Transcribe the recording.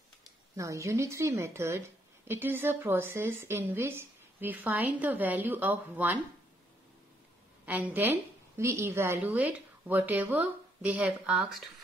Now unitary method, it is a process in which we find the value of 1 and then we evaluate whatever they have asked.